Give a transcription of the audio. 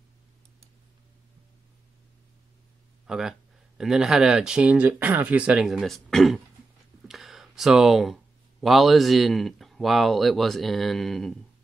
Okay, and then I had to change a few settings in this. So while it was in